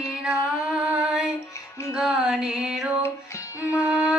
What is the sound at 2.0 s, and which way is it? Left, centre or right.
Music, centre.